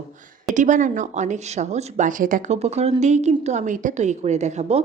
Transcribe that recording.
এটি বানানো অনেক সহজ, বাসায় থাকা উপকরণ দিয়েই কিন্তু আমি এটা তৈরি করে দেখাবো।